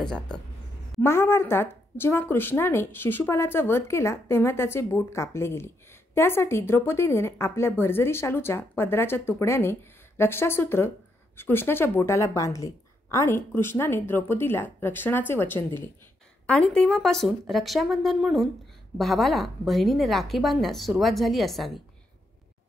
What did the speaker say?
जातं. महाभारतात जेव्हा कृष्णाने शिशुपालाचा वध केला तेव्हा त्याचे बोट कापले गेले. त्यासाठी द्रौपदीने आपल्या भरजरी शालूच्या पदराच्या तुकड्याने रक्षासूत्र कृष्णाच्या बोटाला बांधले आणि कृष्णाने द्रौपदीला रक्षणाचे वचन दिले आणि तेव्हापासून रक्षाबंधन म्हणून भावाला बहिणीने राखी बांधण्यास सुरुवात झाली असावी.